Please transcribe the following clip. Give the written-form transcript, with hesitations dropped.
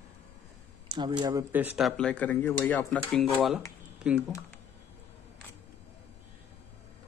अभी यहाँ पे पेस्ट अप्लाई करेंगे, वही अपना किंगो वाला, किंगो।